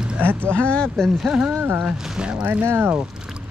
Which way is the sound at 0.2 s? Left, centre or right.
Right.